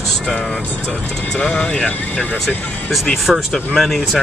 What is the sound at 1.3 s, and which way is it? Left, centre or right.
Speech, left.